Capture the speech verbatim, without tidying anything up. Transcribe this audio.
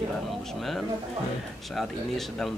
Ombudsman saat ini sedang.